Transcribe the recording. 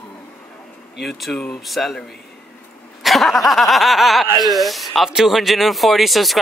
YouTube salary. Of 240 subscribers.